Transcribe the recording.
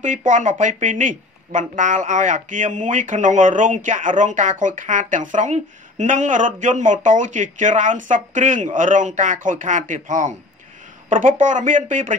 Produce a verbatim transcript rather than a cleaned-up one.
ពីរពាន់ម្ភៃពីរនេះ បណ្ដាលឲ្យអគារមួយក្នុងរោងចក្ររងការខូចខាតទាំងស្រុង និងរថយន្តម៉ូតូជាច្រើនសិបគ្រឿងរងការខូចខាតទៀតផង។ ប្រភពព័ត៌មានពី